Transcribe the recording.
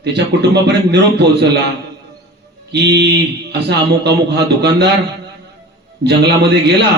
त्याच्या कुटुंबापर्यंत निरोप पोहोचवला की असा अमुक अमुक हा दुकानदार जंगलामध्ये गेला.